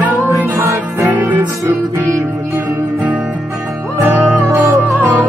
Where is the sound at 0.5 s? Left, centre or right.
Right.